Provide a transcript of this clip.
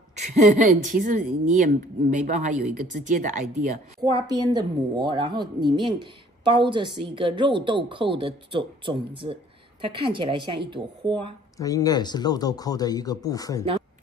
其实你也没办法有一个直接的 idea。花边的膜，然后里面包着是一个肉豆蔻的种子，它看起来像一朵花。那应该也是肉豆蔻的一个部分。然后。